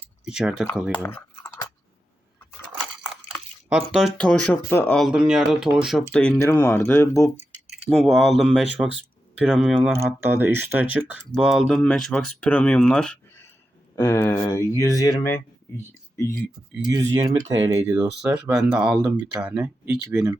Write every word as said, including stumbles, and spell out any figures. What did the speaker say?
İçeride kalıyor. Hatta Toyshop'ta aldığım yerde Toyshop'ta indirim vardı. Bu bu, bu aldığım Matchbox Premium'lar hatta da üstü açık. Bu aldığım Matchbox Premium'lar e, yüz yirmi yüz yirmi T L'ydi dostlar. Ben de aldım bir tane. İlk benim.